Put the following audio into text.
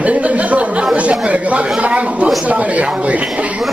Questa America.